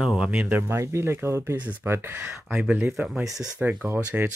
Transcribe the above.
I mean, there might be like other pieces, but I believe that my sister got it.